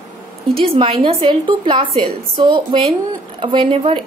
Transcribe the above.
It is minus L to plus L. So whenever